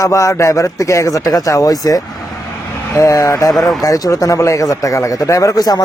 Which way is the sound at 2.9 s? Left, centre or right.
Left.